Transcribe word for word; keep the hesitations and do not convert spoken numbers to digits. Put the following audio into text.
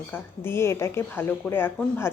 দিয়ে এটাকে ভালো করে এখন ভাজা।